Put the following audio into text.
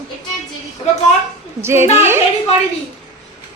এটা জেরি। এবার কর। জেরি? না, জেরি করেনি।